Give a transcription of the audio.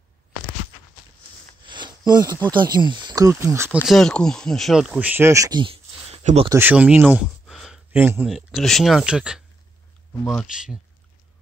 No i to po takim krótkim spacerku na środku ścieżki. Chyba ktoś ominął. Piękny kraśniaczek. Zobaczcie.